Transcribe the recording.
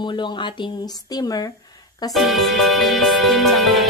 Kumulo ang ating steamer kasi i-steam lang.